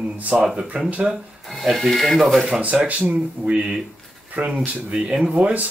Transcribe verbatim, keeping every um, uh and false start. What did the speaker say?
Inside the printer. At the end of a transaction, we print the invoice.